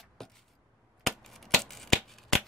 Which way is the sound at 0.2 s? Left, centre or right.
Centre.